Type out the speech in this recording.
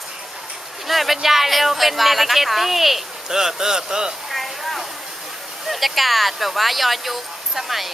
หน่อยบรรยายเร็วเป็นเนลิเกตี้ เตอร์เตอร์เตอร์ บรรยากาศแบบว่าย้อนยุคสมัย